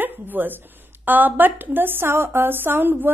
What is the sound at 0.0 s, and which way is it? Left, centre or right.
A woman's voice, right.